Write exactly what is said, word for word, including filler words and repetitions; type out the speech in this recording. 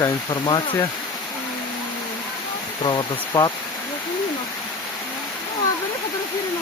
Інформація про водоспад.